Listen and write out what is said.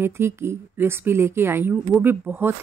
मेथी की रेसिपी लेके आई हूँ, वो भी बहुत।